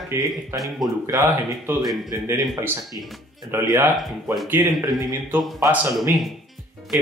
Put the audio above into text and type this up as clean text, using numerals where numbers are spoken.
Que están involucradas en esto de emprender en paisajismo. En realidad, en cualquier emprendimiento pasa lo mismo.